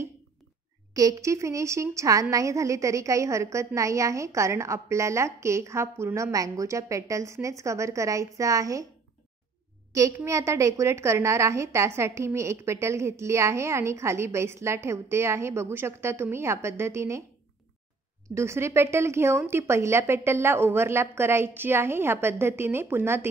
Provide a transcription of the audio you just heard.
केकची फिनिशिंग छान नाही झाली तरी काही हरकत नाही आहे, कारण आपल्याला केक हा पूर्ण मँगोच्या पेटल्सनेच कव्हर करायचा आहे. केक मी आता डेकोरेट करणार आहे, त्यासाठी मी एक पेटल घेतली आहे आणि खाली बेसला ठेवते आहे. बघू शकता तुम्ही या पद्धतीने. दुसरी पेटल घेऊन ती पहिल्या पेटलला ओव्हरलॅप करायची आहे ह्या पद्धतीने. पुन्हा.